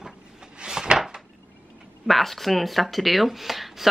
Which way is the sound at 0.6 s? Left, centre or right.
Right.